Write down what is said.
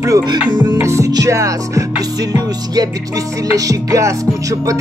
Именно сейчас веселюсь, я ведь веселящий газ. Куча.